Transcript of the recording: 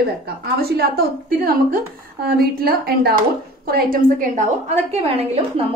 വെക്കാം. ആവശ്യമില്ലാത്ത ഒത്തിരി നമുക്ക് വീട്ടിൽ ഉണ്ടാവും, കുറെ ഐറ്റംസ് ഒക്കെ ഉണ്ടാവും. അതൊക്കെ വേണമെങ്കിലും നമുക്ക്.